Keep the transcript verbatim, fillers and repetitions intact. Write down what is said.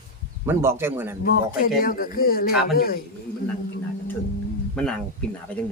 มันบอกแต่มื้อนั้น บอกเทื่อเดียวก็คือแล้ว ขามันอยู่ เลย นี่มันนั่งกินหน้าจังถึงมันนั่งกินหน้าไปจัง